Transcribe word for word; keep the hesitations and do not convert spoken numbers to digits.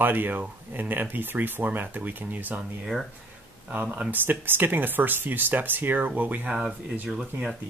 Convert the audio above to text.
Audio in the M P three format that we can use on the air. Um, I'm st- skipping the first few steps here. What we have is you're looking at the